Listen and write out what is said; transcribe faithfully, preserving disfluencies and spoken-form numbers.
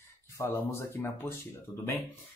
Que falamos aqui na apostila, tudo bem?